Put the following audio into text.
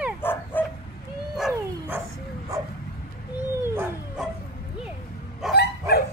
Isso. Isso mesmo.